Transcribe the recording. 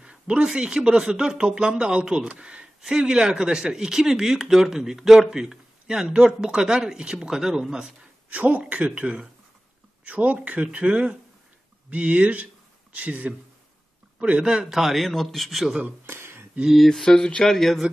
Burası 2, burası 4, toplamda 6 olur. Sevgili arkadaşlar 2 mi büyük, 4 mü büyük? 4 büyük. Yani 4 bu kadar, 2 bu kadar olmaz. Çok kötü. Çok kötü bir çizim. Buraya da tarihe not düşmüş olalım. Söz uçar yazı.